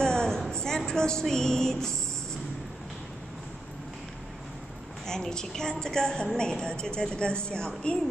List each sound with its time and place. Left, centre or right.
0.0 s a sound: centre
0.5 s speech: centre
5.0 s a woman's voice: centre